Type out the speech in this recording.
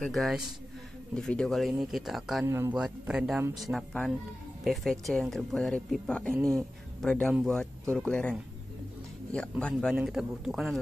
Oke guys, di video kali ini kita akan membuat peredam senapan PVC yang terbuat dari pipa. Ini peredam buat peluru kelereng. Ya, bahan-bahan yang kita butuhkan.